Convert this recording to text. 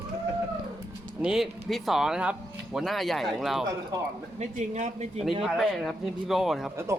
อันนี้พี่สองนะครับ หัวหน้าใหญ่ของเรา ไม่จริงครับ ไม่จริง อันนี้พี่เป้นะครับนี่พี่โบ้นะครับ แล้วตก